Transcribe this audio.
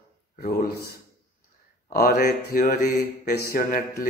rules, or a theory passionately.